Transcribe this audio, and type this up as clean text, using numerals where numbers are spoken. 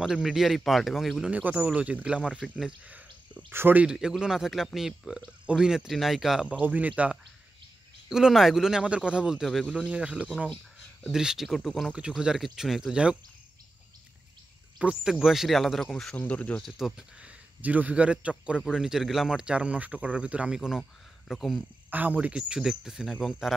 আমাদের মিডিয়ারই পার্ট এবং এগুলো নিয়ে কথা বলা উচিত। গ্ল্যামার, ফিটনেস, শরীর, এগুলো না থাকলে আপনি অভিনেত্রী, নায়িকা বা অভিনেতা, এগুলো না, এগুলো নিয়ে আমাদের কথা বলতে হবে। এগুলো নিয়ে আসলে কোনো দৃষ্টিকটু কোনো কিছু খোঁজার কিচ্ছু নেই। তো যাই হোক, প্রত্যেক বয়সেরই আলাদা রকমের সৌন্দর্য আছে। তো জিরো ফিগারের চক্করে পড়ে নিচের গ্ল্যামার চার্ম নষ্ট করার ভিতরে আমি কোনো রকম আহামরি কিচ্ছু দেখতেছি না। এবং তারা